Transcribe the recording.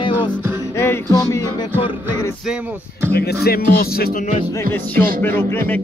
Nuevos. Hey, homie, mejor regresemos. Regresemos, esto no es regresión, pero créeme.